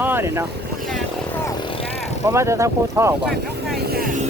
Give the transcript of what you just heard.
นี่เนาะ ผมมาแต่ทางภูทอกบ่ บ้านน้องไผ่จ้ะ